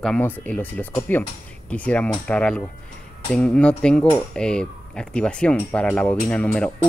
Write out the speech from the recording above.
Colocamos el osciloscopio. Quisiera mostrar algo. No tengo activación para la bobina número